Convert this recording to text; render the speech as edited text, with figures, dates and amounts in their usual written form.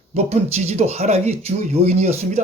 높은 지지도 하락이 주 요인이었습니다.